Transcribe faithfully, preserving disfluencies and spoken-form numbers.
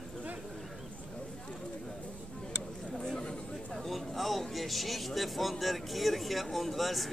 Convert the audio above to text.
Und auch Geschichte von der Kirche und was.